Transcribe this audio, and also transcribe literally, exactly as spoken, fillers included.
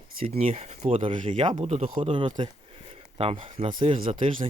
Ці дні подорожі. Я буду доходити там на тиж- за тиждень.